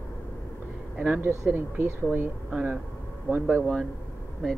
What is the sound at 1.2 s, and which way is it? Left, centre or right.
Speech, right.